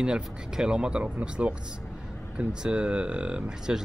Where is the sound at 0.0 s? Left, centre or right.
Centre.